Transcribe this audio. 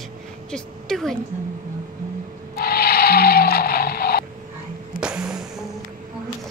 Just do it.